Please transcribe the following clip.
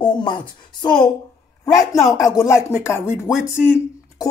Own mouth. So right now, I go like make I read wetin.